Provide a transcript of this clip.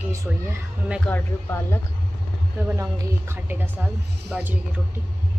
की सोई है और मैं काट रही हूँ पालक। मैं बनाऊंगी खाटे का साग, बाजरे की रोटी।